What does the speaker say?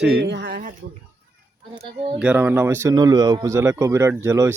গ্রামের নাম হচ্ছে নলুয়া, উপজেলা কবিরহাট, জেলা।